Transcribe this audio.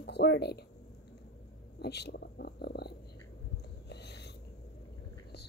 Recorded. I just love what.